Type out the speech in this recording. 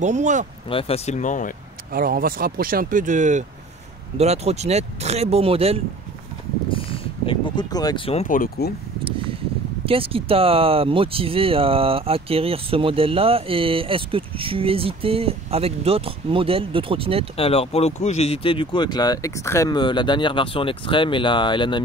Bon mois. Ouais, facilement, ouais. Alors, on va se rapprocher un peu de la trottinette. Très beau modèle. Avec beaucoup de corrections pour le coup. Qu'est-ce qui t'a motivé à acquérir ce modèle-là et est-ce que tu hésitais avec d'autres modèles de trottinettes? Alors pour le coup, j'hésitais du coup avec la Extrême, la dernière version en Extrême et la